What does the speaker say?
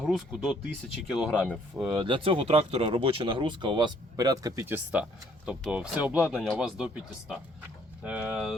Нагрузку до 1000 кг. Для цього трактора робоча нагрузка у вас порядка 500. Тобто все обладнання у вас до 500.